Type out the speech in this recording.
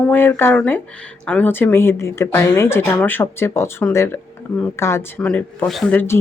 সময়ের কারণে আমি হচ্ছে মেহেদি দিতে পারি নাই, যেটা আমার সবচেয়ে পছন্দের কাজ, মানে পছন্দের।